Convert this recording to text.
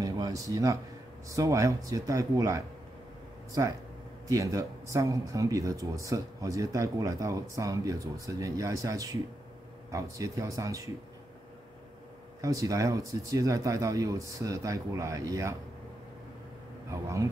没关系。那收完后直接带过来，在点的上横笔的左侧，好，直接带过来到上横笔的左侧这边压下去，好，直接跳上去，跳起来后直接再带到右侧带过来压，好，往。